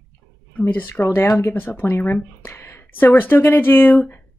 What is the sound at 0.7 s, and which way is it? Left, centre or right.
Speech, left.